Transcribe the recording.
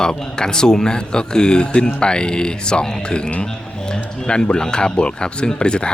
การซูมนะก็คือขึ้นไปส่องถึง ด้านบนหลังคาโบสถ์ครับ ซึ่งประดิษฐาน